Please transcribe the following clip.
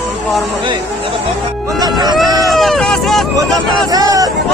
50 টাকা।